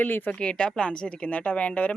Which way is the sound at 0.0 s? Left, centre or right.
Left.